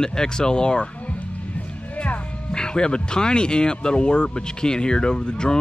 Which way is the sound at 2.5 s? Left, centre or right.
Left.